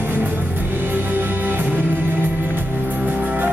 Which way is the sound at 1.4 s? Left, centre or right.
Right.